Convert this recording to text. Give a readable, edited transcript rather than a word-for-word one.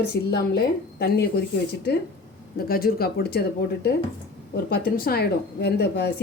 இல்லாமலே தண்ணியை கொதிக்க வச்சுட்டு இந்த கஜூர்க்காய் பொடிச்சு அதை போட்டுட்டு ஒரு 10 நிமிஷம் ஆகிடும். வெந்த.